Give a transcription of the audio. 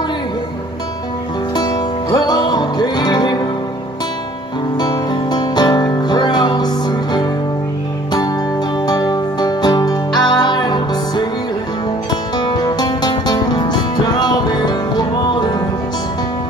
Again across the sea, I'm sailing stormy waters.